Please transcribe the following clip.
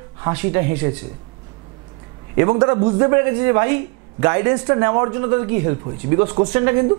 হাসিটা হেসেছে এবং তারা বুঝতে পেরে গেছে যে ভাই গাইডেন্সটা নেওয়ার জন্য তাদের কি হেল্প হয়েছে, because কোশ্চেনটা কিন্তু।